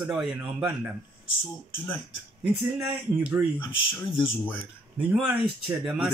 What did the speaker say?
Dɛ ɔyɛ no ɔmba ndam. So tonight, Nti nnɛ nwibere yi, I'm sharing this word menyiwa rekyɛ dɛm.